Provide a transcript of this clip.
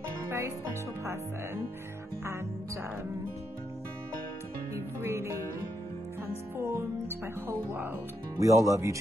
A very special person, and you've really transformed my whole world. We all love you.